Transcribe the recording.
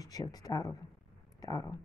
გირჩევთ ტარო.